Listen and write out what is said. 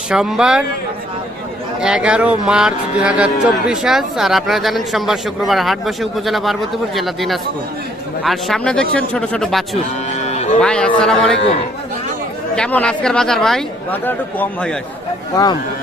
সোমবার 11 মার্চ 2024 আজ। আর আপনারা জানেন সোমবার শুক্রবার হাট বসে উপজেলা পার্বতীপুর, জেলা দিনাজপুর। আর সামনে দেখছেন ছোট ছোট বাছুর। ভাই আসসালামু আলাইকুম, কেমন আজকের বাজার ভাই? বাজার একটু কম ভাই আজ। কম।